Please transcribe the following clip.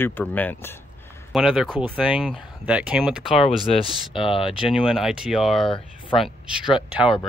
Super mint. One other cool thing that came with the car was this genuine ITR front strut tower.